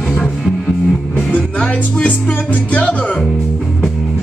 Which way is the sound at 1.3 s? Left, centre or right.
Left.